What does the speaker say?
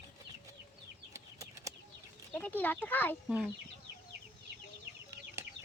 এটা কি লট্টা খায়? হুম।